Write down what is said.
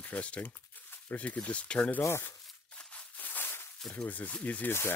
Interesting. What if you could just turn it off? What if it was as easy as that?